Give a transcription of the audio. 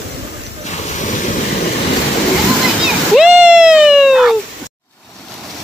Woo!